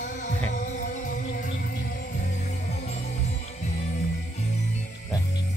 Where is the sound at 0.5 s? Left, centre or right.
Left.